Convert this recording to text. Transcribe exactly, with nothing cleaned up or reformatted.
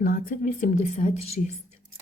п'ятнадцять вісімдесят шість.